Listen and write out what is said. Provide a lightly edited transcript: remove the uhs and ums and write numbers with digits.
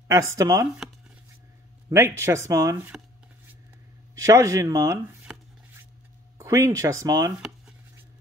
Astamon, Knight Chessmon, Shajinmon, Queen Chessmon,